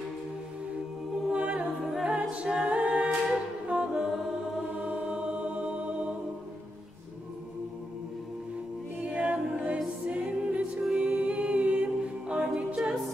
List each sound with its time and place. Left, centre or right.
1.3 s a capella: centre
3.6 s music: centre
9.0 s a capella: right
10.0 s music: right
10.8 s a capella: centre